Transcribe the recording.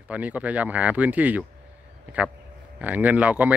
ตอนนี้ก็พยายามหาพื้นที่อยู่ นะครับเงินเราก็ไม่